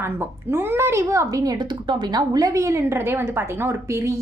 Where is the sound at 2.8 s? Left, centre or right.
Right.